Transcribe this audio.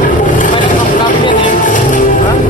May nag-vlog yan eh. Ha?